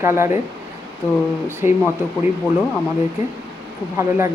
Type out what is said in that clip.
কালারের, তো সেই মতো করেই বলো আমাদেরকে, খুব ভালো লাগবে।